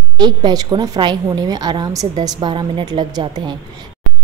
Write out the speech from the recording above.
एक बैच को ना फ्राई होने में आराम से 10-12 मिनट लग जाते हैं।